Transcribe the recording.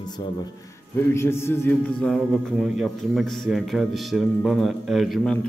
Sağlar. Ve ücretsiz yıldızname bakımı yaptırmak isteyen kardeşlerim bana Ercüment.